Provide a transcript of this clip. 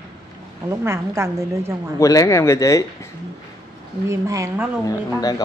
Còn lúc nào không cần thì đưa cho ngoại. Quay lén em kìa chị. Dìm hàng nó luôn đi. Đang.